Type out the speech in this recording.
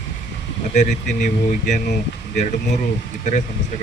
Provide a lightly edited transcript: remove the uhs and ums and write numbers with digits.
ಅದೇ ರೀತಿ ನೀವು ಏನು ಒಂದು ಎರಡು ಮೂರು ಇತರೆ ಸಮಸ್ಯೆಗಳು.